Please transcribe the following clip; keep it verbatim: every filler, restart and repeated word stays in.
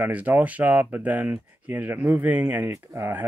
Johnny's Doll Shop, but then he ended up moving and he uh, had